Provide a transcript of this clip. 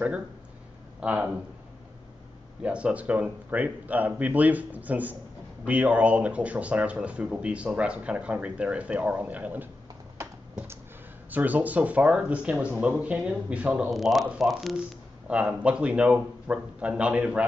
Trigger. Yeah, so that's going great. We believe since we are all in the cultural centers where the food will be, so the rats will kind of congregate there if they are on the island. So results so far, this camera's in Lobo Canyon. We found a lot of foxes. Luckily, no non-native rats.